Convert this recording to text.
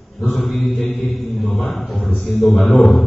No se olviden que hay que innovar ofreciendo valor.